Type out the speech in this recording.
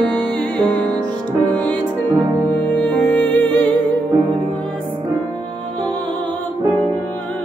Nicht mit Liebesgaben.